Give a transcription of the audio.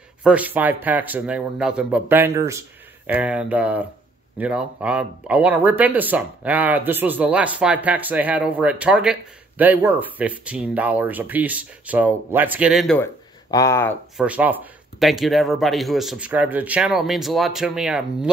First five packs, and they were nothing but bangers. And, you know, I want to rip into some. This was the last five packs they had over at Target. They were $15 a piece. So let's get into it. First off, thank you to everybody who has subscribed to the channel. It means a lot to me. I'm